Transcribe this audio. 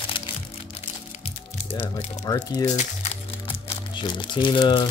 Yeah, like Arceus, Giratina.